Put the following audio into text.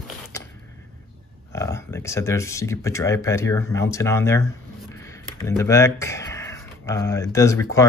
Like I said, you can put your iPad here, mount it on there. And in the back, it does require